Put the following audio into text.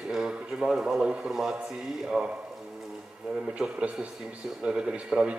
Keďže máme málo informácií a nevieme, čo presne s tým by sme vedeli spraviť.